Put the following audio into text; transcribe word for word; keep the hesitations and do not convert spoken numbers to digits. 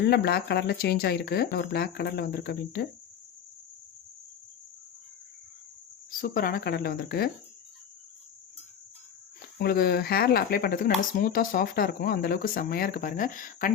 நல்ல பிளாக் கலரில் சேஞ்ச் ஆகிருக்கு. ஒரு பிளாக் கலரில் வந்திருக்கு அப்படின்ட்டு சூப்பரான கலரில் வந்திருக்கு. உங்களுக்கு ஹேரில் அப்ளை பண்ணுறதுக்கு நல்லா ஸ்மூத்தாக சாஃப்டாக இருக்கும். அந்தளவுக்கு செம்மையாக இருக்குது பாருங்கள்.